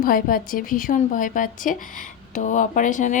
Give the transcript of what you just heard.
ভয় পাচ্ছে, ভীষণ ভয় পাচ্ছে। তো অপারেশনের।